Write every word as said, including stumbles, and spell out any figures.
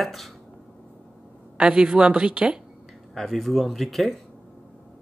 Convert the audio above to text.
Avez-vous un briquet? Avez-vous un briquet?